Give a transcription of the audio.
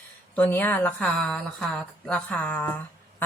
ตัวนี้ราคา